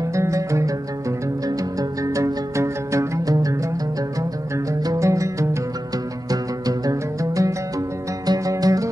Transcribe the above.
(no speech)